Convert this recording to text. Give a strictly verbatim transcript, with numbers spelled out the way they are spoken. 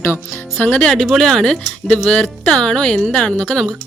കേട്ടോ. സംഗതി അടിപൊളിയാണ്. ഇത് വെർത്താണോ എന്താണെന്നൊക്കെ നമുക്ക്.